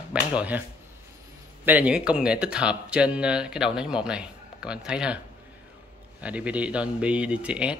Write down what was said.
Bán rồi ha. Đây là những cái công nghệ tích hợp trên cái đầu 5.1 này, các bạn thấy ha. DVD Dolby DTS.